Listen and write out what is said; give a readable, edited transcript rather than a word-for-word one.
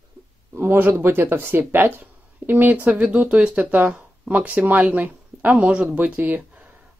Может быть, это все 5 имеется в виду, то есть это максимальный, а может быть и